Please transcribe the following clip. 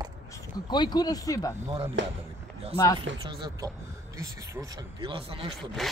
Koji kurac šiba? Moram ja da vidim. Ja sam stručnjak za to. Ti si stručnjak bila za nešto drugo.